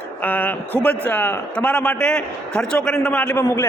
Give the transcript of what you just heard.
ખૂબ જ તમારા માટે ખર્ચો કરીને તમે આટલી પણ મોકલ્યા.